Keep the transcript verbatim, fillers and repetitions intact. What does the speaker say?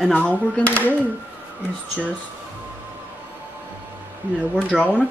And all we're gonna do is just, you know, we're drawing a